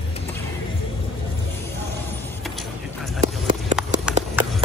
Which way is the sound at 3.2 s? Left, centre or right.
Right.